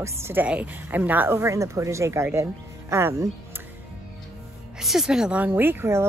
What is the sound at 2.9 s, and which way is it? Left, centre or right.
Speech, right.